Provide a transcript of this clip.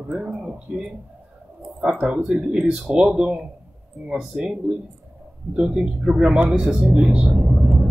Problema aqui. Ah, tá. Eles rodam um assembly, então eu tenho que programar nesse assembly, é isso?